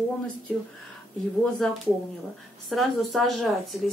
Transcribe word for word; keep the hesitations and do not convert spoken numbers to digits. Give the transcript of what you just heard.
Полностью его заполнила. Сразу сажать.